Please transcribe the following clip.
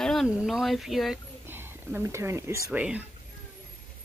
I don't know if you're, let me turn it this way.